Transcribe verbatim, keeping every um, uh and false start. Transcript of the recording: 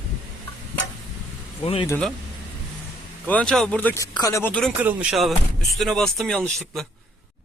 O neydi lan? Kıvanç abi, buradaki kalebodurun kırılmış abi. Üstüne bastım yanlışlıkla.